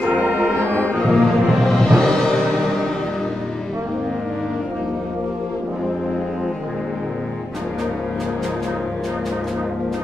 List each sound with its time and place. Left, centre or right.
0.7 s music: left
1.2 s music: centre